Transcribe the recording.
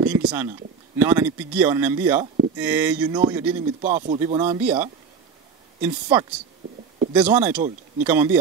Mingi sana, na wananipigia, wananiambia, "You know you're dealing with powerful people." Nawaambia, in fact, there's one I told, nikamwambia.